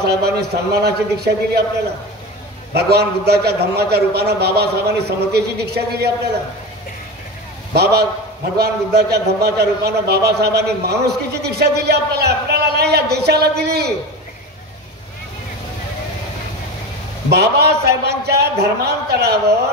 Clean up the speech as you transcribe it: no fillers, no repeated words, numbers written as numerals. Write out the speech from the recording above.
बाबासाहेबांनी सन्मानाची दीक्षा दिली आपल्याला. भगवान बुद्धाच्या धम्माच्या रूपानं बाबासाहेबांनी समतेची दीक्षा दिली आपल्याला. भगवान बुद्धाच्या धम्माच्या रूपानं बाबासाहेबांनी माणुसकीची दीक्षा दिली आपल्याला. आपल्याला नाही, या देशाला दिली. बाबासाहेबांच्या धर्मांतरावर.